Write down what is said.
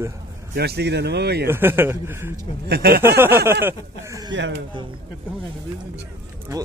Yoshligida nima bo'lgan? Katta bo'lganda. Bu.